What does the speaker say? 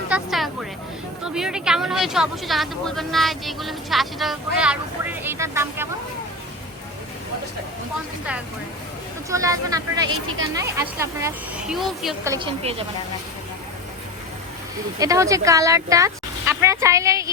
50 টাকা করে। তো ভিডিওটি কেমন হয়েছে অবশ্যই জানাতে ভুলবেন না। যেগুলো হচ্ছে 80 টাকা করে, আর উপরের এইটার দাম কেমন? 50 টাকা করে। তো চলে আসবেন আপনারা এই ঠিকানায়, আসলে আপনারা huge huge collection পেয়ে যাবেন। এটা হচ্ছে কালার টাচ। আপনারা চাইলে।